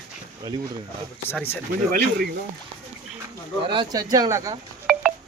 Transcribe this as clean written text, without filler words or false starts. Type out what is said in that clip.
வழி விடுறீங்களா? Sorry sir, கொஞ்சம் வழி விடுறீங்களா? யாராச்சும் அடிச்சாங்களாக்கா?